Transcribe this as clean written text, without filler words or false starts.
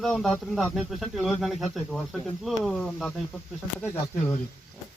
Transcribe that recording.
ಒಂದು 10ರಿಂದ 15% ಇಳುವರಿ ನನಗೆ ಹೆಚ್ಚಾಯ್ತು. ವರ್ಷಕ್ಕಿಂತಲೂ ಒಂದು 15-20% ತನಕ ಜಾಸ್ತಿ ಇಳುವರಿ.